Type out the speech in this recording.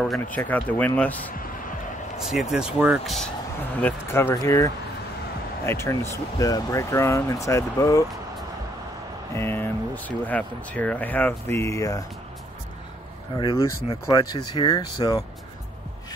We're going to check out the windlass, see if this works. Lift the cover here. I turn the breaker on inside the boat, and we'll see what happens here. I have the I already loosened the clutches here, so.